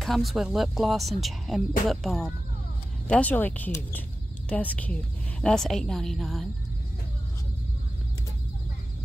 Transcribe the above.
Comes with lip gloss and lip balm. That's really cute. That's cute. That's $8.99.